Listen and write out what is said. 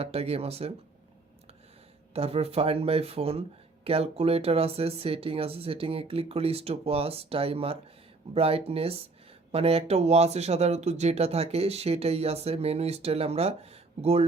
8টা game আছে। তারপর find my phone, calculator আছে, সেটিং আছে। সেটিংয়ে ক্লিক করলে stop watch, timer, brightness, মানে একটা ওয়াচে সাধারণত যেটা থাকে সেটাই আছে। মেনু স্টাইল আমরা গোল্ড।